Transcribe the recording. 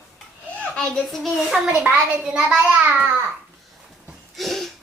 아이고, 수빈이 선물이 마음에 드나 봐요.